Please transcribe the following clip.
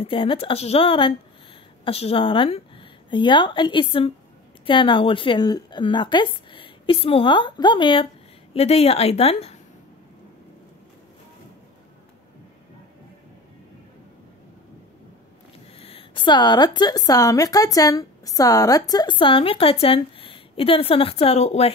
كانت أشجارا، أشجارا هي الاسم، كان هو الفعل الناقص، اسمها ضمير. لدي أيضا صارت سامقة، صارت سامقة. إذا سنختار.